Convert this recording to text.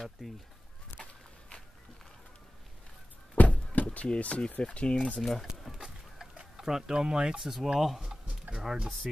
Got the TAC 15s and the front dome lights as well. They're hard to see.